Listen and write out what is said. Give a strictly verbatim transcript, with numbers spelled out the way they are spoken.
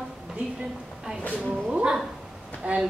Different. I do. And.